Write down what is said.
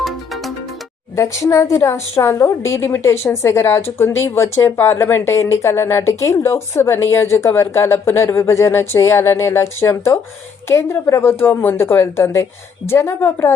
దక్షిణాది రాష్ట్రాల్లో డీలిమిటేషన్ సెగ రాజుకుంది. వచ్చే పార్లమెంటు ఎన్నికల నాటికి లోక్సభ నియోజకవర్గాల పునర్విభజన చేయాలనే లక్ష్యంతో కేంద్ర ప్రభుత్వం ముందుకు వెళ్తోంది. జనాభా.